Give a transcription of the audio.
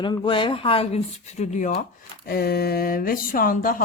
Bu ev her gün süpürülüyor. Ve şu anda.